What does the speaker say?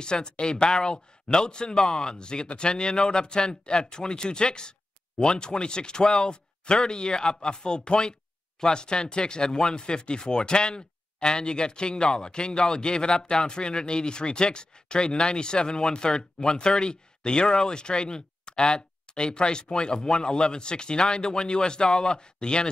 Cents a barrel. Notes and bonds. You get the 10-year note up 10 at 22 ticks, 126.12. 30-year up a full point, plus 10 ticks at 154.10. And you got King Dollar. King Dollar gave it up, down 383 ticks, trading 97.130. The euro is trading at a price point of 111.69 to 1 U.S. dollar. The yen is